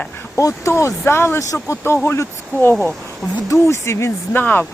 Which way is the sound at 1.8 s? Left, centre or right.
Left.